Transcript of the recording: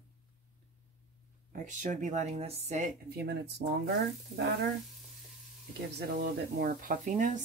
I should be letting this sit a few minutes longer, the batter. It gives it a little bit more puffiness.